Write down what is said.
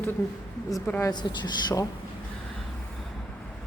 Тут збираються чи що?